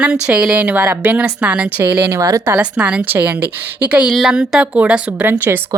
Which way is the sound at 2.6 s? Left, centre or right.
Centre.